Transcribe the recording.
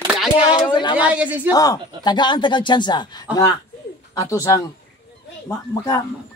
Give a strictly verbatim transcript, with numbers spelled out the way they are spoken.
Ay, salamat. Oh, tagaan tagag tsansa nga ato sang ma, maka.